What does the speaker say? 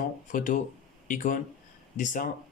Photo، icône، dessin.